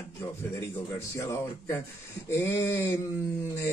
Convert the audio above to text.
Federico García Lorca e